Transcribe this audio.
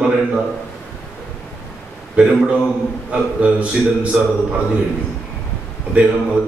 പറയേണ്ട. പെരുമ്പടവം ശ്രീധരൻ സാർ അത് പറഞ്ഞു കഴിഞ്ഞു. അദ്ദേഹം അത്.